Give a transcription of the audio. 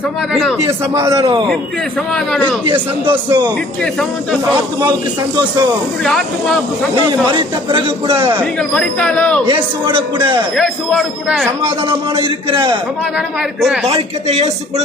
சமாதானம். நித்திய சமாதானம். நித்திய சமாதானம். நித்திய சந்தோஷம். நித்திய உன் சந்தோஷம். ஆத்துமாவுக்கு சந்தோஷம். உங்களுடைய ஆத்துமாவுக்கு சந்தோஷம். நீ மரித்த பிறகு கூட நீங்கள் மரித்தாலும் இயேசுவோட கூட இயேசுவோடு கூட சமாதானமான இருக்கிற சமாதானமா இருக்கிற ஒரு பாக்கியத்தை இயேசு.